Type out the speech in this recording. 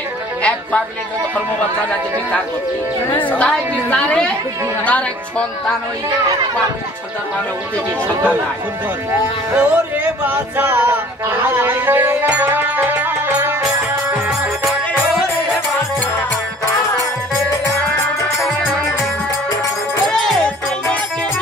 এক পাগলে তো ধর্মবাচ্চা যাচ্ছে বিচার করতে, তাই বিচারে তার এক সন্তান ওই পাগলের সন্তান মানে অতিথির সন্তান নাই। ওরে বাছা আয় রে। ওরে বাছা।